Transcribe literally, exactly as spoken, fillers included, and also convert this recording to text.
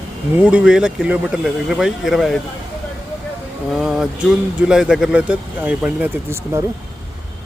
మూడు వేల కిలోమీటర్లు, ఇరవై ఇరవై ఐదు ఆ, జూన్ జూలై దగ్గరలో అయితే ఈ బండిని అయితే తీసుకున్నారు.